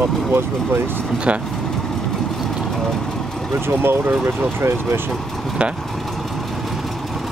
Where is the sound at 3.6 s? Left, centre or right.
Right.